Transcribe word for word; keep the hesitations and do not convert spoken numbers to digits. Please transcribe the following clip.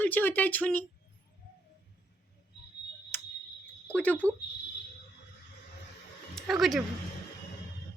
বলছি ওটাই শুনি। কুটুপু, কুটুপু।